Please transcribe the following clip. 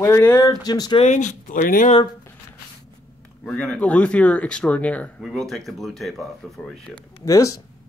Larry Nair, Jim Strange, Larry Nair, We're gonna luthier extraordinaire. We will take the blue tape off before we ship. This?